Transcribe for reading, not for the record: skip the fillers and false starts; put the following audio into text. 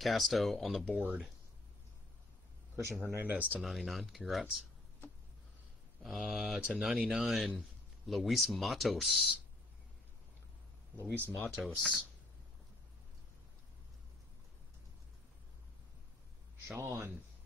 Casto on the board. Christian Hernandez to 99. Congrats. To 99, Luis Matos. Luis Matos. Sean.